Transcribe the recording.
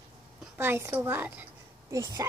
But I still got this side.